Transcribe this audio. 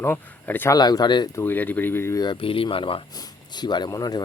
နော်။အဲတခြားလာယူထားတဲ့သူတွေလည်းဒီဘေးလေးမှာဒီမှာရှိပါတယ်ပေါ့နော်။